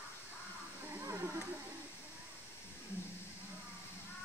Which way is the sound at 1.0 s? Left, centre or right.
Right.